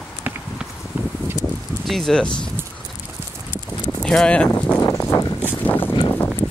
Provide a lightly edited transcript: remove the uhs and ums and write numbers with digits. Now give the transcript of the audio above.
Jesus. Here I am.